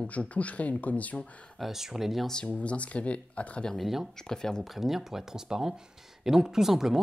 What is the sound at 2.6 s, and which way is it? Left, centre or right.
Speech, left.